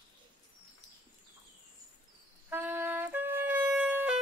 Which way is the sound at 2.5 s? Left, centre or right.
Centre.